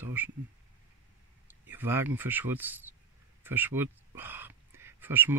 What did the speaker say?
Tauschen. Ihr Wagen verschmutzt.